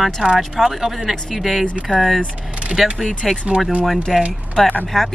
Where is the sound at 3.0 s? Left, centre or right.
Centre.